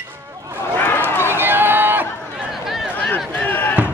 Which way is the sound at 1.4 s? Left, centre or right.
Right.